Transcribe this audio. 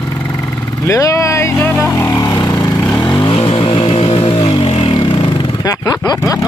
ले भाई।